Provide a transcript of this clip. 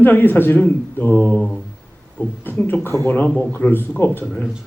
현장이 사실은 뭐 풍족하거나 뭐 그럴 수가 없잖아요.